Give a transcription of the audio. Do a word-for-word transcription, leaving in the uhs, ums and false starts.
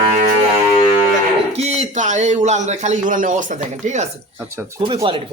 কি তা এই উলান, খালি উলানের অবস্থা দেখেন, ঠিক আছে? আচ্ছা আচ্ছা। খুবই কোয়ালিটি।